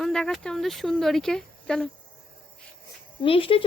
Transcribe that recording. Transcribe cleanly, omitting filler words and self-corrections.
দেখাচ্ছে আমাদের সুন্দরীকে। চলো মিষ্টু।